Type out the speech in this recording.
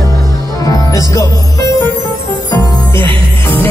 Let's go. Yeah.